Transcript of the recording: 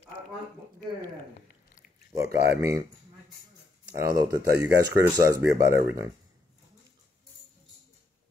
Look, I mean, I don't know what to tell you. You guys criticize me about everything.